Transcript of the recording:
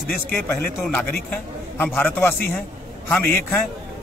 देश के पहले तो नागरिक हैं, हम भारतवासी हैं, हम एक हैं।